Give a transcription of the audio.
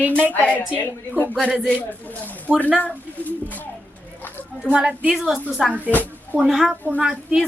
निर्णय करायची खूप गरज आहे. पूर्ण तुम्हाला तीच वस्तू सांगते, पुन्हा पुन्हा तीच.